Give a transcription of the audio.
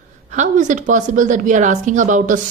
How is it possible that we are asking about a